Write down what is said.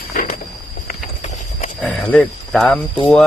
เลขสามตัว